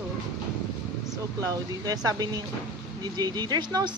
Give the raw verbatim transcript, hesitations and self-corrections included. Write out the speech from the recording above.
So cloudy. Kaya sabi ni, ni J J, there's no